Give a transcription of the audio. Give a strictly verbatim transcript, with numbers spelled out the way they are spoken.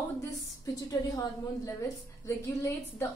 How this pituitary hormone levels regulates the